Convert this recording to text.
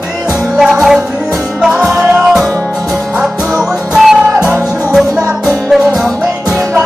This life is my own. I threw a dart onto a map and then I'm making my